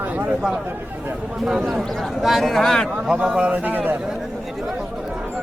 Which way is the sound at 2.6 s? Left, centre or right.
Centre.